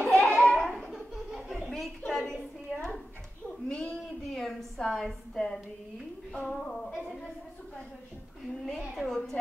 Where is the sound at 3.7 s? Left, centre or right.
Centre.